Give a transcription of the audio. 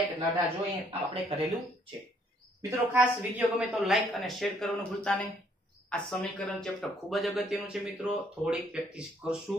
એટલે 18. જો અહીં આપણે કરેલું છે. મિત્રો, ખાસ વિડીયો ગમે તો લાઈક અને શેર કરવાનું ભૂલતા નહીં. આ સમીકરણ ચેપ્ટર ખૂબ જ અગત્યનું છે મિત્રો, થોડીક પ્રેક્ટિસ કરશું.